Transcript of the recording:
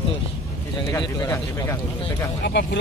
Yang ini 250. Apa?